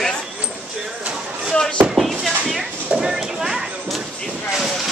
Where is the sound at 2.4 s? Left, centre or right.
Centre.